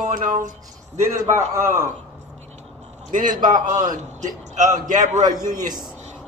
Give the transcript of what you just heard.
Going on. Then it's about Gabrielle Union.